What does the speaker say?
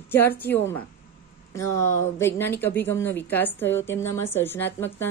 વિદ્યાર્થીઓમાં વૈજ્ઞાનિક અભિગમનો વિકાસ થયો, તેમનામાં સર્જનાત્મકતા.